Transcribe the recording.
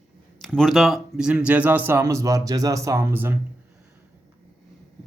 Burada bizim ceza sahamız var. Ceza sahamızın